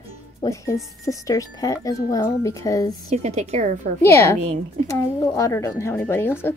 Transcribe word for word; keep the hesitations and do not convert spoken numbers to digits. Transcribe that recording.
with his sister's pet as well because he's gonna take care of her for yeah. the time being. Oh, little otter doesn't have anybody. Let's go.